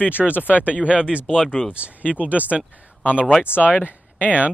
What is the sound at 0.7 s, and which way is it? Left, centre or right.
Speech, right.